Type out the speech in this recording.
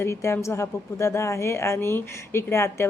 तर इथे आमचा हा पप्पू दादा आहे आणि इकडे आत्या.